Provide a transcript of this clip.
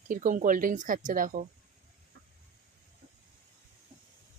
কিরকম cold drinks খাচ্ছে দেখো।